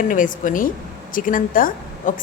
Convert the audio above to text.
వేసుకొని చికెన్ అంతా.